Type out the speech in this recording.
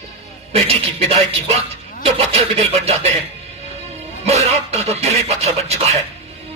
बेटी की विदाई की वक्त तो पत्थर भी दिल बन जाते हैं, मगर आपका तो दिल ही पत्थर बन चुका है।